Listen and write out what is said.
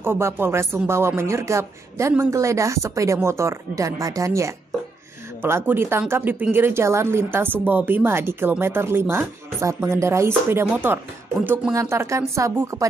Narkoba Polres Sumbawa menyergap dan menggeledah sepeda motor dan badannya. Pelaku ditangkap di pinggir jalan lintas Sumbawa Bima di kilometer 5 saat mengendarai sepeda motor untuk mengantarkan sabu kepada